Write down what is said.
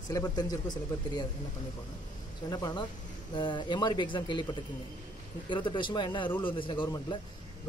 சில பேர் தெரிஞ்சிருக்கும், சில பேர் தெரியாது என்ன பண்ணிருப்பாங்க. ஸோ என்ன பண்ணால், இந்த எம்ஆர்பி எக்ஸாம் கேள்விப்பட்டிருக்கீங்க. 28 வருஷமாக என்ன ரூல் இருந்துச்சுன்னா கவர்மெண்ட்டில்.